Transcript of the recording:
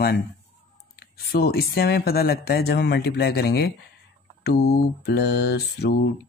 1। सो इससे हमें पता लगता है जब हम मल्टीप्लाई करेंगे 2 प्लस रूट।